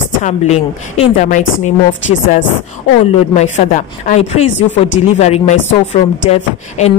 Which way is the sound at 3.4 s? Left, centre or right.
Left.